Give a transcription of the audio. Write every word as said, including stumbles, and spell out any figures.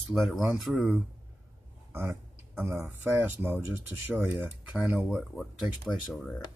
Let it run through on a, on the fast mode just to show you kind of what, what takes place over there.